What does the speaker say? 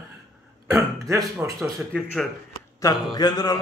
Gde smo što se tiče tako generalno?